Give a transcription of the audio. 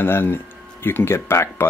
And then you can get back button.